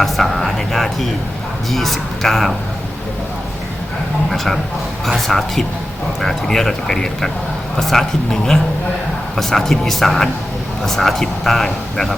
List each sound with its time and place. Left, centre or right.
0.0 s speech: centre
4.3 s speech: centre